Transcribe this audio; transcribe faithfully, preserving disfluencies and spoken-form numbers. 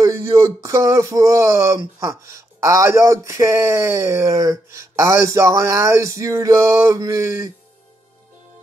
You come from, I don't care. As long as you love me.